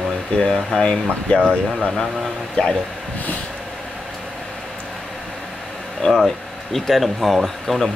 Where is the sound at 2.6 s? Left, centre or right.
Left.